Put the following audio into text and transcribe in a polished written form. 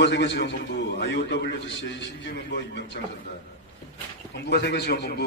세계지원본부 IOWGCA 신규 멤버 임명장 전달. 동북아 세계지원본부.